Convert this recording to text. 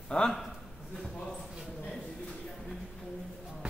Hã? As respostas ele aprende com a.